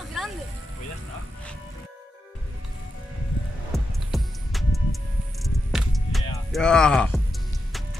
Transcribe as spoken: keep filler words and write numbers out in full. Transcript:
Grande. Pues ya está. Yeah. Yeah.